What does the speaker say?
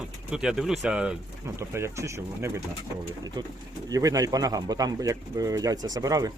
Тут я дивлюся, ну, тобто як чищу, не видно крові. І тут і видно і по ногам, бо там як яйця собирали,